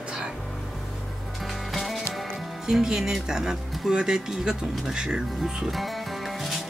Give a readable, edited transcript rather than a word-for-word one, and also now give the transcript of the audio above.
菜。今天呢，咱们播的第一个种子是芦笋。